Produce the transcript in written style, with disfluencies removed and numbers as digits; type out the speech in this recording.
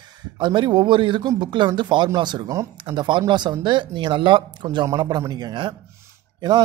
அது மாதிரி ஒவ்வொரு இதுக்கும் புக்கில் வந்து ஃபார்முலாஸ் இருக்கும். அந்த ஃபார்முலாஸை வந்து நீங்கள் நல்லா கொஞ்சம் மனப்பாடம் பண்ணிக்கோங்க. ஏன்னா